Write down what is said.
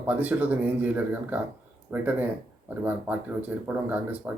10 సీట్లతో ఏం చేయలేరు కనుక వెంటనే మరి వారి పార్టీలో చేరిపోవడం, కాంగ్రెస్ పార్టీ.